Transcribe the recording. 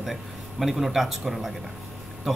দেয়, মানে কোনো টাচ করা লাগে না। তো।